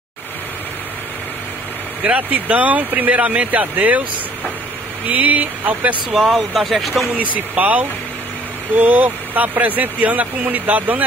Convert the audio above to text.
Gratidão primeiramente a Deus e ao pessoal da gestão municipal por estar presenteando a comunidade Dona.